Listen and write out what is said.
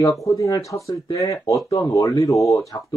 우리가 코딩을 쳤을 때 어떤 원리로 작동